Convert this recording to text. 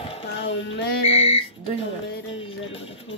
Palmeiras 2-0. Palmeiras 0, Botafogo.